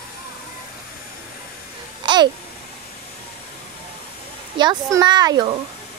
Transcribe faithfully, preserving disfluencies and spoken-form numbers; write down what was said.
Hey, y'all smile.